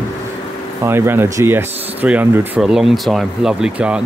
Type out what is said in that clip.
I ran a GS300 for a long time, lovely car.